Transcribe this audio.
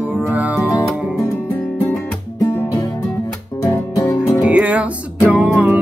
Around. Yes, I don't wanna.